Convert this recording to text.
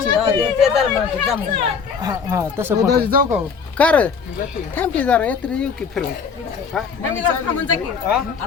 हा हा तसं पण. जाऊ का हो? का रे, थांब की जरा, यात्रे येऊ की फिरून. हा? थांबून जा की. हा?